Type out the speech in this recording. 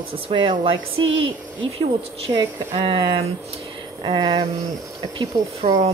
As well. Like, see, if you would check people from